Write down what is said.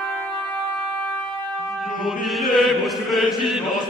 Jubilemus Regina.